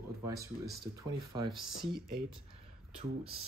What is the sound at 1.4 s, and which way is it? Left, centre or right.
Speech, centre.